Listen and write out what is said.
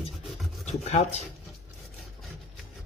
To cut.